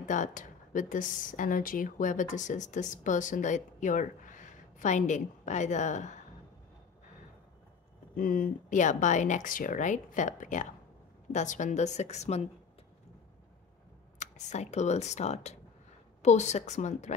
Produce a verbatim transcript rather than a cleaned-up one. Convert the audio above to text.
That with this energy, whoever this is, this person that you're finding by the, mm, yeah, by next year, right? Feb, yeah. That's when the six month cycle will start. Post six month, right?